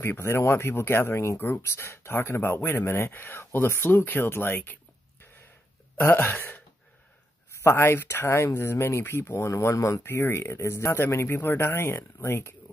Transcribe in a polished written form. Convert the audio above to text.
People. They don't want people gathering in groups talking about, wait a minute, well, the flu killed like 5 times as many people in 1 month period. It's not that many people are dying. Like,